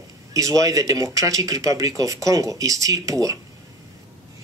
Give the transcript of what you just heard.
Is why the Democratic Republic of Congo is still poor.